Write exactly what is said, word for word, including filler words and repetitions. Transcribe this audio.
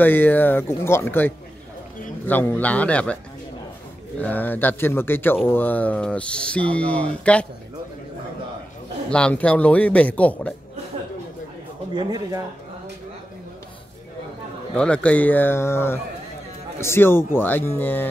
Cây cũng gọn cây, dòng lá đẹp đấy. À, đặt trên một cây chậu uh, si cát, làm theo lối bể cổ đấy. Có biến hết rồi ra. Đó là cây uh, siêu của anh.